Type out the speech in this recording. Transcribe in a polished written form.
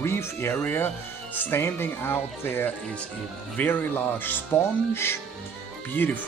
Reef area. Standing out there is a very large sponge. Beautiful.